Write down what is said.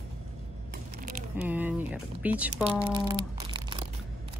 And you got a beach ball.